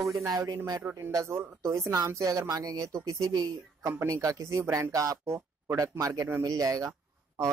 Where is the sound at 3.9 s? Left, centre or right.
Right.